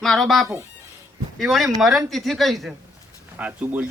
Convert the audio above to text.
મારો બાપુ, ઈવાની મરણ તિથિ કઈ છે? સાચું બોલજો.